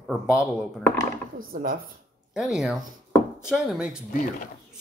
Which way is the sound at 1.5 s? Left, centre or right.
Right.